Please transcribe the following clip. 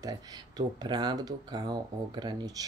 Tu pravdu kao ograničenje.